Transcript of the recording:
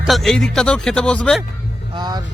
এই দিকটাতেও খেতে বসবে। আর।